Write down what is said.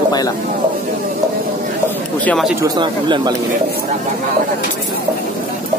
Lah. Usia masih 2,5 bulan paling ini.